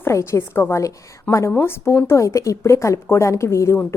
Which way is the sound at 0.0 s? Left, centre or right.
Left.